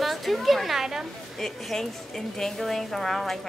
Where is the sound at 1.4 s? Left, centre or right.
Centre.